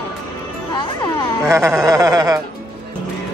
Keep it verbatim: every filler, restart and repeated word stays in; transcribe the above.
Hi.